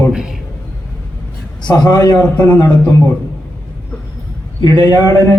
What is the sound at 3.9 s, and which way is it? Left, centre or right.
Vehicle, centre.